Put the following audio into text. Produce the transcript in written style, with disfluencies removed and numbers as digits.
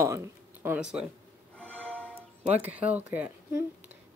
Honestly. Like a Hellcat.